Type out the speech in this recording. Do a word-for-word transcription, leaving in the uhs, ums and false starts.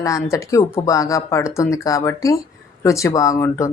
అంతటికి ఉప్పు బాగా పడుతుంది కాబట్టి రుచి బాగుంటుంది.